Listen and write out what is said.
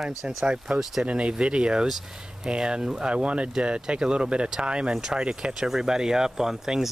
Since I posted any videos, and I wanted to take a little bit of time and try to catch everybody up on things.